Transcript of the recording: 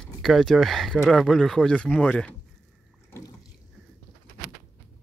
Катя, корабль уходит в море.